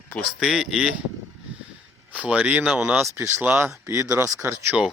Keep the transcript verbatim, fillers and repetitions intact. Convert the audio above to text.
Пустий, і Флоріна у нас пішла під розкарчовку.